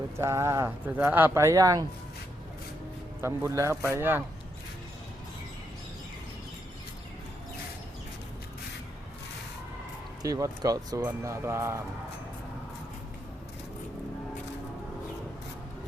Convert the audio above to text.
จ้าจ้าไปยัง ทำบุญแล้วไปยัง ที่วัดเกาะสุวรรณาราม